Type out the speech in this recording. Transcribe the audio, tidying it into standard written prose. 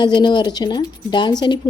माझे नाव अर्चना. डान्स आणि.